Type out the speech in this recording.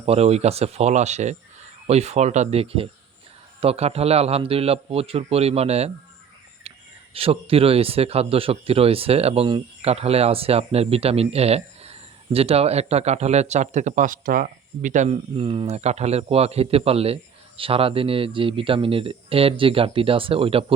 পরে ওই গাছে ফল আসে, ওই ফলটা দেখে। তো কাঁঠালে আলহামদুলিল্লাহ প্রচুর পরিমাণে শক্তি রয়েছে, খাদ্য শক্তি রয়েছে এবং কাঁঠালে আছে আপনার ভিটামিন এ, যেটা একটা কাঁঠালের 4 থেকে 5টা ভিটামিন কাঁঠালের কোয়া খেতে পারলে সারাদিনে যে ভিটামিনের এর যে ঘাটতিটা আছে ওইটা।